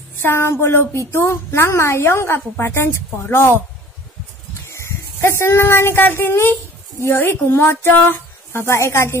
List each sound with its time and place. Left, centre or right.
0.2 s a woman's voice: left
4.6 s a sound: left
6.0 s a woman's voice: left